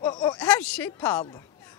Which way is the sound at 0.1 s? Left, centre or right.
Centre.